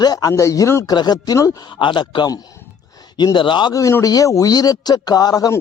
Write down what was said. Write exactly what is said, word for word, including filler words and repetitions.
அந்த இருள் கிரகத்தினுள் அடக்கம். இந்த ராகுவினுடைய உயிரற்ற காரகம்.